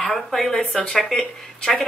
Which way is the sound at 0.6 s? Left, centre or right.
Left.